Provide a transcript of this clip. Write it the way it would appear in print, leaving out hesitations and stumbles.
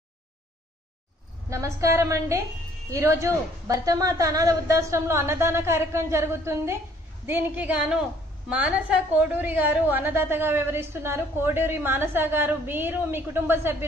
నమస్కారం అండి. ఈరోజు భరతమాత అనాథ వృద్ధాశ్రమంలో అన్నదాన కార్యక్రమం జరుగుతుంది. దీనికి గాను మానస కోడూరి గారు అన్నదాతగా వ్యవహరిస్తున్నారు. కోడూరి మానస గారు, మీరు మీ కుటుంబ సభ్యులు.